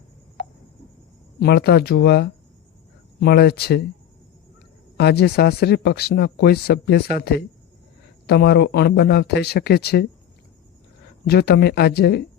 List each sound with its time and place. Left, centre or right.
1.4 s speech: left
4.9 s speech: left
11.3 s speech: left